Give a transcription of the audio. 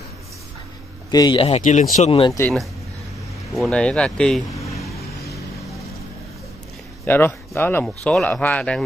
Ki giả hạt dây linh xuân nè anh chị nè. Mùa này ra ki. Dạ rồi, đó là một số loại hoa đang.